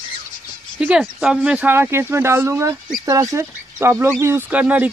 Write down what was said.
ठीक है। तो अभी मैं सारा केस में डाल दूंगा इस तरह से, तो आप लोग भी यूज़ करना।